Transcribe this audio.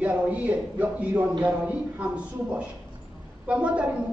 گرایی یا ایرانگرایی همسو باشه. و ما در این.